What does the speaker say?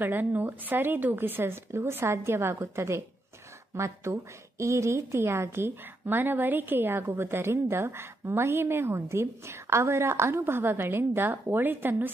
ಗಳನ್ನು ಸರಿದೂಗಿಸಲು ಸಾಧ್ಯವಾಗುತ್ತದೆ ಮತ್ತು ಈ ರೀತಿಯಾಗಿ ಮನವರಿಕೆಯಾಗುವುದರಿಂದ ಮಹಿಮೆ ಹೊಂದಿ ಅವರ ಅನುಭವಗಳಿಂದ ಒಳಿತನ್ನು.